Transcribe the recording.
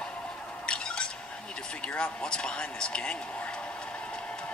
I need to figure out what's behind this gang war.